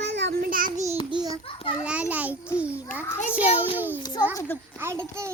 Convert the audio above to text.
നമ്മുടെ വീഡിയോ എല്ലാം ലൈക്ക് ചെയ്യുക, ഷെയർ ചെയ്യുക. അടുത്ത.